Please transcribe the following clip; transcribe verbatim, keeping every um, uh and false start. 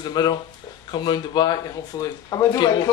The middle, come round the back and hopefully I'm gonna do like.